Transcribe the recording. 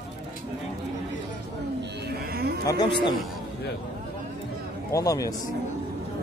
Arkamısın mı? Evet. Onda mı yaz?